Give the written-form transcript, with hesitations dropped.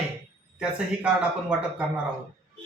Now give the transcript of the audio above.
त्याचंही कार्ड आपण वाटप करणार आहोत.